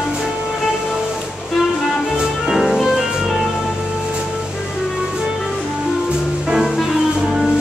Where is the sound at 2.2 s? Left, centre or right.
Centre.